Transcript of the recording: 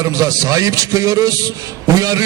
Sahip çıkıyoruz. Uyarı.